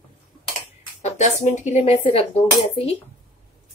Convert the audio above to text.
अब 10 मिनट के लिए मैं इसे रख दूंगी ऐसे ही।